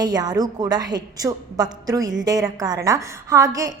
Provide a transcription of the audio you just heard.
ಯಾರೂ ಕೂಡ ಹೆಚ್ಚು ಭಕ್ತರು ಇಲ್ಲದೇ ಇರೋ ಕಾರಣ. ಹಾಗೆ.